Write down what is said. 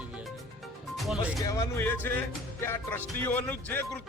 ગયા છે? કોણ લઈ બસ કહેવાનું એ છે કે આ ટ્રસ્ટીઓનું જે કૃત્ય.